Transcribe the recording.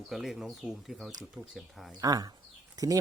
กับเลขน้องภูมิที่เขาจุดธูปเสียงทาย ทีนี้